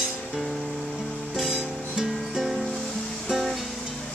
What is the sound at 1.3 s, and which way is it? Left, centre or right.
Music, centre.